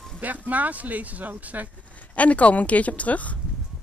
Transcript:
Bert Maas lezen zou ik zeggen. En daar komen we een keertje op terug.